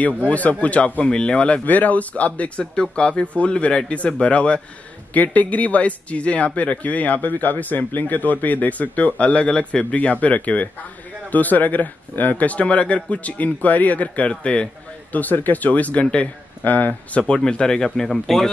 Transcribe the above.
ये वो सब कुछ आपको मिलने वाला है। वेयर हाउस आप देख सकते हो काफी फुल वैरायटी से भरा हुआ है, कैटेगरी वाइज चीजें यहाँ पे रखी हुई है। यहाँ पे भी काफी सैम्पलिंग के तौर पे ये देख सकते हो अलग अलग फैब्रिक यहाँ पे रखे हुए। तो सर अगर कस्टमर अगर कुछ इंक्वायरी अगर करते हैं तो सर क्या 24 घंटे सपोर्ट मिलता रहेगा अपने कंपनी के?